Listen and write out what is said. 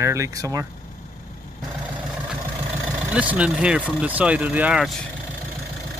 Air leak somewhere. Listening here from the side of the arch.